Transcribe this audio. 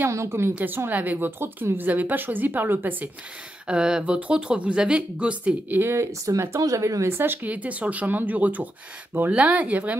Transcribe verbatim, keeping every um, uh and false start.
En non-communication là avec votre autre qui ne vous avait pas choisi par le passé. Euh, votre autre vous avez ghosté. Et ce matin, j'avais le message qu'il était sur le chemin du retour. Bon, là, il y a vraiment